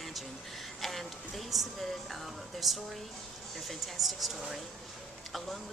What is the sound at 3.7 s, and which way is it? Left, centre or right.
Speech, centre.